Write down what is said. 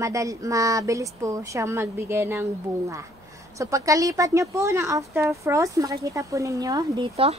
Mabilis po siyang magbigay ng bunga. So pagkalipat nyo po ng after frost, makikita po ninyo dito.